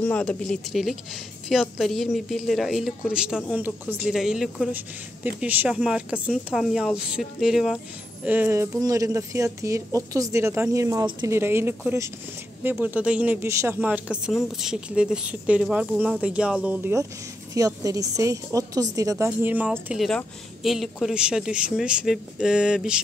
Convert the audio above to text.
Bunlar da 1 litrelik. Fiyatları 21 lira 50 kuruştan 19 lira 50 kuruş. Ve Birşah markasının tam yağlı sütleri var. Bunların da fiyatı 30 liradan 26 lira 50 kuruş. Ve burada da yine Birşah markasının bu şekilde de sütleri var. Bunlar da yağlı oluyor. Fiyatları ise 30 liradan 26 lira 50 kuruşa düşmüş ve bir